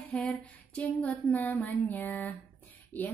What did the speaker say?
Leher, jenggot namanya. Yang